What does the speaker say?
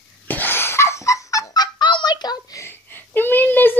Oh my god. You mean this?